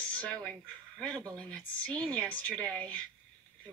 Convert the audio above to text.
So incredible in that scene yesterday.